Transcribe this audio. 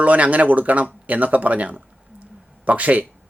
അങ്ങനെ കൊടുക്കണം എന്നൊക്കെ പറഞ്ഞാണ്. പക്ഷേ